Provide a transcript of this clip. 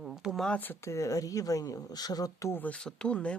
Помацати рівень, широту, висоту не